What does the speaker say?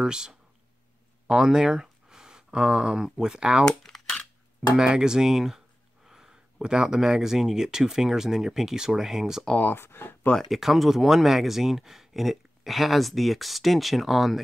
On there. Without the magazine, you get two fingers and then your pinky sort of hangs off. But it comes with one magazine and it has the extension on there.